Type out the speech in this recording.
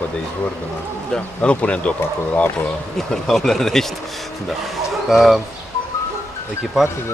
De izvor, de la... Da. Dar nu punem dop acolo, la apă, la Olănești. Da. Echipat.